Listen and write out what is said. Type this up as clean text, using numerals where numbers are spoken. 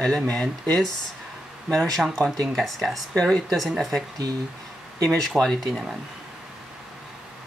Element is meron siyang konting gasgas. Pero it doesn't affect the image quality naman.